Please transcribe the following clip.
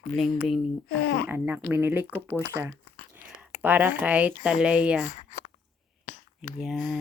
Bling-bling ng aking anak. Binili ko po siya para kay Talea. Ayan.